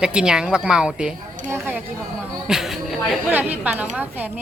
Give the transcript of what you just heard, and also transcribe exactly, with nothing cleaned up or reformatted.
จะกินหยังบักเมาติ แม่ค่ะอยากกินผักเมา เมื่อไหร่พี่ปานออกมาแฟน.